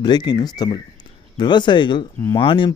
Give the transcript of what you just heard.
Breaking news Tamil. விவசாயிகள் மானியம்.